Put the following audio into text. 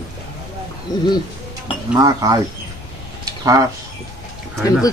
মা খায়, খা। খায় না।